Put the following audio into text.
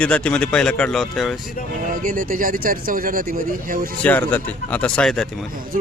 दातीमध्ये पहिला काढला होता त्यावेळेस? गेले त्याच्या आधी 4, 4.25 जातीमध्ये, ह्या वर्षी चार दाती, आता साय दातीमध्ये.